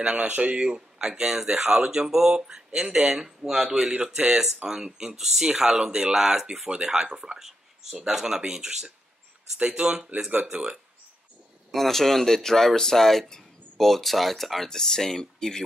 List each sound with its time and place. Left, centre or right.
0.0 s speech: right
0.3 s speech: right
0.7 s speech: centre
3.9 s speech: right
11.7 s speech: centre